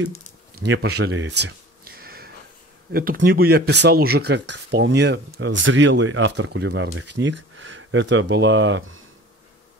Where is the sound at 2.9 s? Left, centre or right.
Right.